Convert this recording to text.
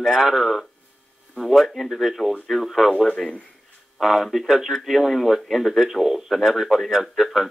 Matter what individuals do for a living, because you're dealing with individuals and everybody has different